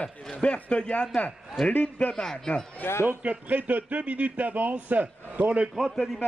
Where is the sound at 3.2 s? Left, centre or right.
Right.